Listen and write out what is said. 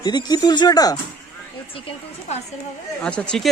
দিদি কি তুলছো এটা? এই চিকেন তুলছি, পার্সেল হবে। আচ্ছা, চিকেন।